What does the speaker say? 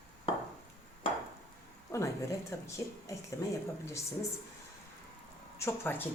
Ona göre tabii ki ekleme yapabilirsiniz. Çok fark ediyor.